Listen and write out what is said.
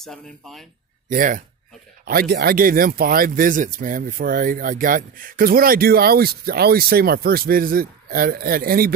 7 in Pine? Yeah. Okay. I gave them 5 visits, man, before I got, because what I do, I always say my first visit at any